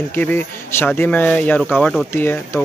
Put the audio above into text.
इनकी भी शादी में या रुकावट होती है तो।